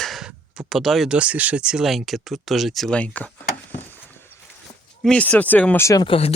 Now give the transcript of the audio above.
Попадаю досить ще ціленьке, тут теж ціленька. Місця в цих машинках.